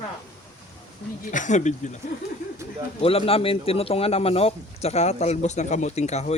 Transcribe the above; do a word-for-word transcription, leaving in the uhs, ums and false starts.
Video lang. Ulam namin, tinutungan ng manok, tsaka talbos ng kamuting kahoy.